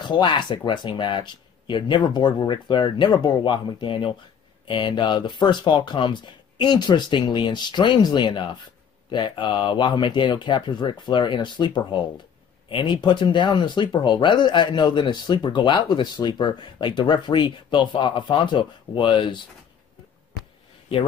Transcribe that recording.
Classic wrestling match. You're never bored with Ric Flair, never bored with Wahoo McDaniel. And the first fall comes, interestingly and strangely enough, that Wahoo McDaniel captures Ric Flair in a sleeper hold. And he puts him down in the sleeper hold. Rather than a sleeper, go out with a sleeper, like the referee, Bill Alfonso, was... Yeah,